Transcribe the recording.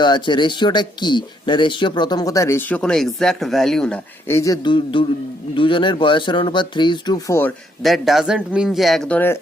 আছে। রেশিওটা কি না, রেশিও প্রথম কথা, রেশিও কোনো এক্স্যাক্ট ভ্যালিউ না। এই যে দুজনের বয়সের অনুপাত 3:4, that doesn't mean যে একজনের।